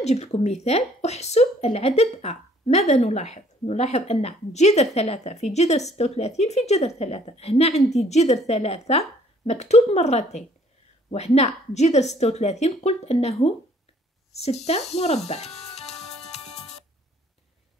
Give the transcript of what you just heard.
نجيب لكم مثال، احسب العدد A. ماذا نلاحظ؟ نلاحظ أن جذر 3 في جذر 36 في جذر 3. هنا عندي جذر 3 مكتوب مرتين، وهنا جذر 36 قلت أنه 6 مربع.